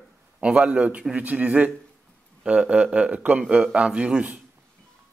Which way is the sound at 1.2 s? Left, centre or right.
Right.